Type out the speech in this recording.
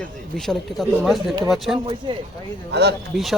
বিশাল একটি কাতল মাছ দেখতে পাচ্ছেন, বিশাল।